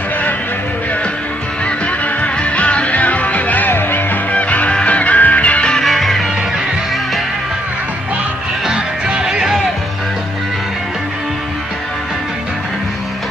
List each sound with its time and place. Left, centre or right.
1.9 s music: left
4.3 s music: left
5.9 s music: centre
8.6 s music: centre